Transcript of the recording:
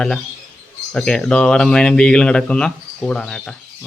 അല്ല, ഓക്കെ, ഡോബർമാനും ബീഗിളും കിടക്കുന്ന കൂടാണ് കേട്ടോ.